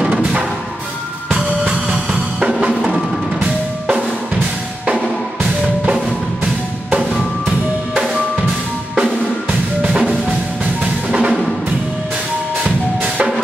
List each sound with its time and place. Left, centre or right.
1.3 s drum: centre
2.7 s percussion: centre
6.4 s percussion: right
9.5 s drum: right
11.1 s music: centre
12.6 s percussion: right